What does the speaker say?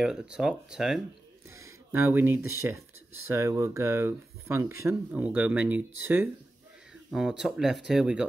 At the top, tone. Now we need the shift, so we'll go function and we'll go menu 2. On the top left here we got